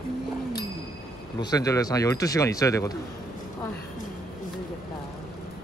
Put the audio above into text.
로스앤젤레스 한 12시간 있어야 되거든. 아, 힘들겠다.